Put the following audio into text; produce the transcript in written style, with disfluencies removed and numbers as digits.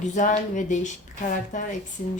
Güzel ve değişik bir karakter eksilmiş.